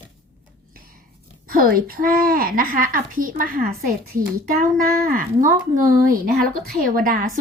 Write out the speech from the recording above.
เผยแพร่นะคะ อภิมหาเศรษฐีก้าวหน้า งอกเงยนะคะ แล้วก็เทวดา